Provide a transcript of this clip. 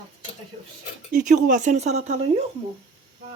Çıkıyor. İki kova senin salatalığın yok mu?